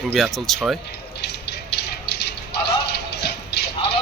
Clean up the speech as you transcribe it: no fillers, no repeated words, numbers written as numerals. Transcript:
MV Anchal 6।